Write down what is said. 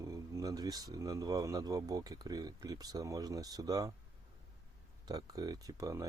На два боки кліпса можна сюди. Так, типа на.